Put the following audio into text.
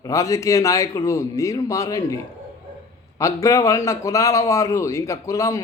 రాజకీయ నాయకులు మీరు మారండి. అగ్రవర్ణ కులాల వారు ఇంకా కులం,